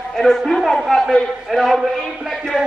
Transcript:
En ook Bloeman gaat mee. En dan houden we één plekje over.